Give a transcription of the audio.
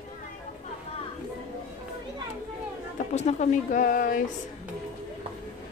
Tapos na kami, guys.